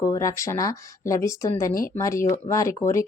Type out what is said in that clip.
రక్షణ లభిస్తుందని మరియు వారి కోరిక.